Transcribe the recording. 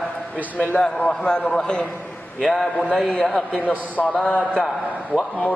Bismillahirrahmanirrahim. Ya bunayya aqimis salata wa'mur.